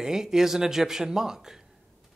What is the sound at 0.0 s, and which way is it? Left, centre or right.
A man's voice, centre.